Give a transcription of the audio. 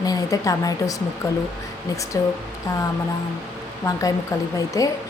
నేనైతే టమాటోస్ ముక్కలు, నెక్స్ట్ మన వంకాయ ముక్కలు ఇవైతే.